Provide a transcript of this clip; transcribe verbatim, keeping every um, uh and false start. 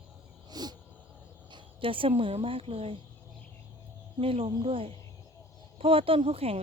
จะเสมอมากเลย ไม่ล้มด้วย เพราะว่าต้นเขาแข็ง